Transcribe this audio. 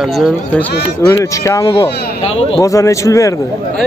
Zo'r, tinchmisiz? 13 kami bor. Bozor necha pul berdi?